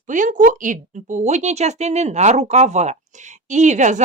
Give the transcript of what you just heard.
Спинку і по одній частині на рукава. І в'язала.